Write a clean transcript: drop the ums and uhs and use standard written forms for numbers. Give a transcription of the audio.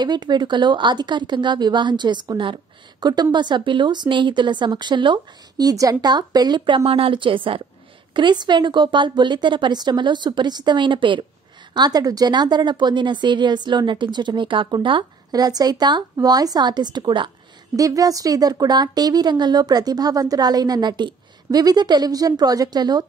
Private వేడుకలో అధికారికంగా వివాహం చేసుకున్నారు. కుటుంబ సభ్యులు, స్నేహితుల సమక్షంలో ఈ జంట పెళ్లి ప్రమాణాలు చేశారు. క్రిస్ వేణుగోపాల్ బుల్లితెర పరిశ్రమలో సుపరిచితమైన పేరు. అతడు జనాదరణ పొందిన సీరియల్స్లో నటించడమే కాకుండా రచయిత, వాయిస్ ఆర్టిస్ట్ కూడా. దివ్య శ్రీధర్ కూడా టీవీ రంగంలో ప్రతిభావంతురాలైన నటి. వివిధ టెలివిజన్ ప్రాజెక్టులలో